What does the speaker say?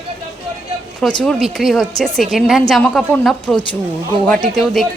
প্রচুর বিক্রি হচ্ছে সেকেন্ড হ্যান্ড জামা কাপড় না, প্রচুর। গৌহাটিতেও।